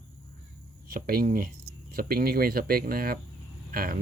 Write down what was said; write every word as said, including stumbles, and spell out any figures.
สปริงนี่สปริงนี่ก็มีสเปคนะครับ อ่า